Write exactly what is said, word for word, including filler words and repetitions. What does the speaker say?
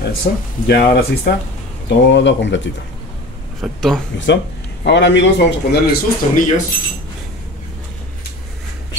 Eso, ya ahora sí está todo completito. Perfecto. ¿Listo? Ahora, amigos, vamos a ponerle sus tornillos.